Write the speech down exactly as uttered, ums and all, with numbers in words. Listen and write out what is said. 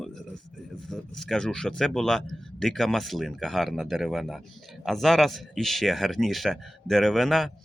Скажу, що це була дика маслинка, гарна деревина. А зараз іще гарніша деревина.